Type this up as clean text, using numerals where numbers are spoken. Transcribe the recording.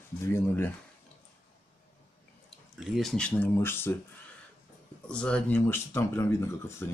Двинули лестничные мышцы, задние мышцы. Там прям видно, как это они.